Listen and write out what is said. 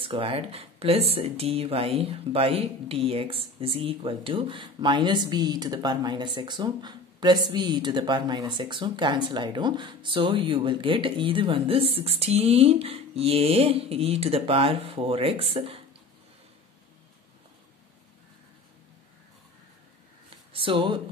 Squared plus dy by dx is equal to minus b e to the power minus x plus b e to the power minus x cancel ஆயிடும். So you will get இது வந்து 16a e to the power 4x. So.